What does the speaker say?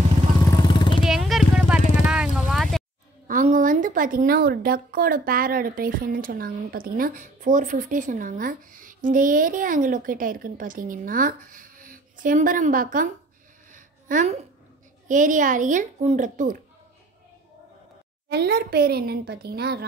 இது எங்கே இருக்குன்னு பார்த்தீங்கன்னா எங்கள் வாத்து. அவங்க வந்து பார்த்திங்கன்னா ஒரு டக்கோட பேரோட ப்ரைஸ் என்னன்னு சொன்னாங்கன்னு பார்த்தீங்கன்னா 450 சொன்னாங்க. இந்த ஏரியா எங்கே லொக்கேட் ஆகிருக்குன்னு பார்த்தீங்கன்னா செம்பரம்பாக்கம் ஏரியா அருகில் குன்றத்தூர். செல்லர் பேர் என்னன்னு பார்த்தீங்கன்னா.